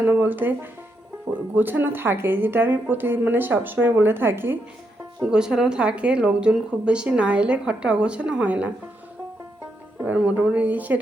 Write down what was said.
বলতে গোছানো থাকে, যেটা আমি মানে সবসময় বলে থাকি, গোছানো থাকে। লোকজন খুব বেশি না এলে ঘরটা অগোছানো হয় না। এবার মোটামুটি রেখে।